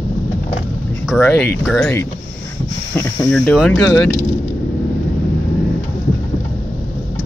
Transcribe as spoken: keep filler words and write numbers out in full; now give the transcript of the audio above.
Great, great. You're doing good.